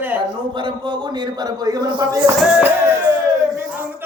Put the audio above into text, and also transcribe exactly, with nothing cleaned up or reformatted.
నువ్వు పరంపోగు, నేను పరంపోగు, ఇక మనం పట్ట.